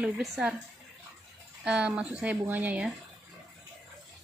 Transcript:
Lebih besar. Maksud saya bunganya ya.